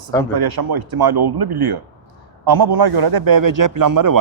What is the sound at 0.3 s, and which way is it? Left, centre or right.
A man's voice, right.